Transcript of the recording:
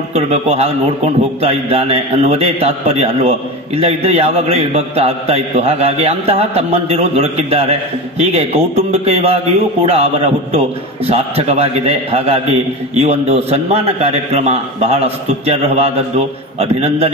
ನೋಡ್ಕೊಳ್ಬೇಕು ಹಾಗೆ ನೋಡ್ಕೊಂಡು ಹೋಗ್ತಾ ಇದ್ದಾನೆ ಅನ್ನುವುದೇ ತಾತ್ಪರ್ಯ ಅಲ್ವೋ? ಇಲ್ಲ ಇದ್ರೆ ಯಾವಾಗಲೂ ವಿಭಕ್ತ ಆಗ್ತಾ ಇತ್ತು. ಹಾಗಾಗಿ ಅಂತಹ ತಮ್ಮಂದಿರು ದೊರಕಿದ್ದಾರೆ. ಹೀಗೆ ಕೌಟುಂಬಿಕವಾಗಿಯೂ ಕೂಡ ಅವರ ಹುಟ್ಟು ಸಾರ್ಥಕವಾಗಿದೆ. ಹಾಗಾಗಿ ಈ ಒಂದು ಸನ್ಮಾನ ಕಾರ್ಯಕ್ರಮ ಬಹಳ ಸ್ತುತ್ಯರ್ಹವಾದದ್ದು, ಅಭಿನಂದನೆ.